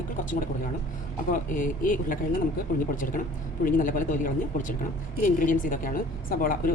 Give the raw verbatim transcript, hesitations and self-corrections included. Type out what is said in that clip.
കുറച്ചും കൂടെ കൂടുതലാണ്. അപ്പോൾ ഈ ഉരുളക്കിഴങ്ങ് നമുക്ക് പുഴുങ്ങി പൊളിച്ചെടുക്കണം. പുഴുങ്ങി നല്ലപോലെ തൊലി കളഞ്ഞ് പൊളിച്ചെടുക്കണം. പിന്നെ ഇൻഗ്രീഡിയൻസ് ഇതൊക്കെയാണ്. സബോള ഒരു.